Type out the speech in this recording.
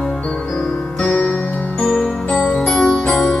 (no speech)